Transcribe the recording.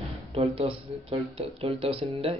12,000-ന്റെ.